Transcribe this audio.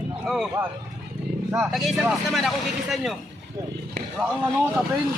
Oo. Tag-isang kiss naman, ako kikisan nyo. Wala kang ano, tapin.